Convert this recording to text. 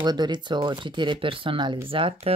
Vă doriți o citire personalizată,